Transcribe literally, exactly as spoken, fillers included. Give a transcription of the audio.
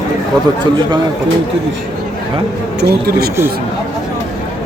কত? চল্লিশ ভাঙা কত? চৌত্রিশ। হ্যাঁ। চৌত্রিশ কেজি।